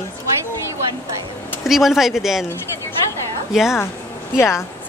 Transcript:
Y315. 315 ka din. Yeah. Yeah.